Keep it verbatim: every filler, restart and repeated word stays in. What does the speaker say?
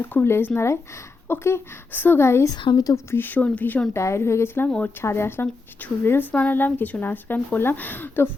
খুব লেজ নাড়ায়। ওকে, so guys, আমি তো ভীষণ ভীষণ টায়ার্ড হয়ে গেছিলাম। ওর ছাদে আসলাম, কিছু রিলস বানালাম, কিছু নাচ গান করলাম। তো।